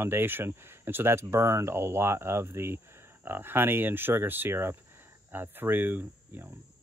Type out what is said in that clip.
Foundation. And so that's burned a lot of the honey and sugar syrup through, you know,